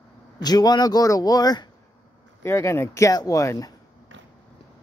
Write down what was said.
Do you want to go to war? You're gonna get one.